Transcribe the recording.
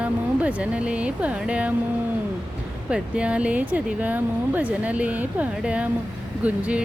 భజనలే పాడాము, పద్యాలే చదివాము, భజనలే పాడాము. గుంజి.